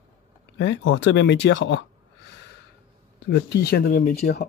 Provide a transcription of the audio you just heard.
哎，哦，这边没接好啊，这个地线这边没接好。